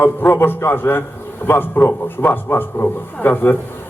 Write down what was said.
Пробощ каже, ваш пробощ, ваш пробощ каже,